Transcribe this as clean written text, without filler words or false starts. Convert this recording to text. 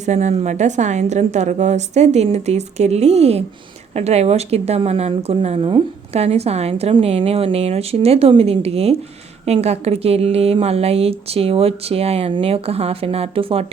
అనమాట. సాయంత్రం త్వరగా వస్తే దీన్ని తీసుకెళ్ళి డ్రై వాష్కి ఇద్దామని అనుకున్నాను. కానీ సాయంత్రం నేను వచ్చిందే 9ంటికి. ఇంకా అక్కడికి వెళ్ళి మళ్ళీ ఇచ్చి వచ్చి అవన్నీ ఒక half an hour to 40.